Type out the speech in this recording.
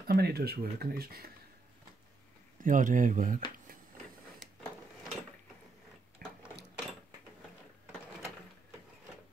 I mean, it does work, and it's the idea work.